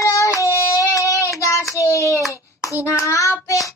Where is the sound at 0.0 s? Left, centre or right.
Left.